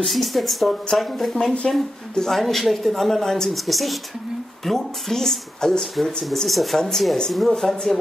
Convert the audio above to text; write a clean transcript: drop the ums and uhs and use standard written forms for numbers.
Du siehst jetzt dort Zeichentrickmännchen, das eine schlägt den anderen eins ins Gesicht, Blut fließt, alles Blödsinn, das ist ein Fernseher, es ist nur ein Fernseher,